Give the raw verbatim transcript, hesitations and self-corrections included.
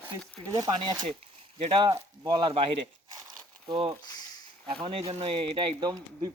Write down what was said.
স্পিডে পানি আসে যেটা বলার বাইরে। তো এখন এই জন্য এটা একদম দুই।